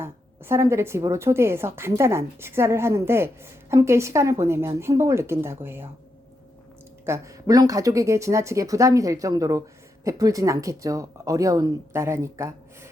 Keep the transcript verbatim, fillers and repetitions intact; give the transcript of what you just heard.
사람들을 집으로 초대해서 간단한 식사를 하는데 함께 시간을 보내면 행복을 느낀다고 해요. 그러니까 물론 가족에게 지나치게 부담이 될 정도로 베풀진 않겠죠. 어려운 나라니까.